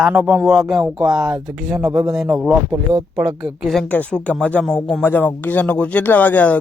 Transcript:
આનો પણ વ્લોગ હું કહું, આ કિશનનો ભાઈબંધ, એનો વ્લોગ તો લેવો જ પડે. કે કિશન કે શું કે મજામાં? હું કહું મજામાં. કિશન કહું કેટલા વાગે?